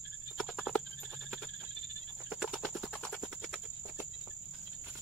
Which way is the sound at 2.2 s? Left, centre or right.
Centre.